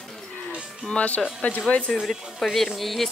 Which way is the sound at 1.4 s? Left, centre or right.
Left.